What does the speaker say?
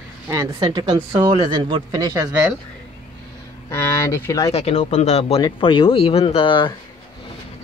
And the center console is in wood finish as well. And if you like, I can open the bonnet for you. Even the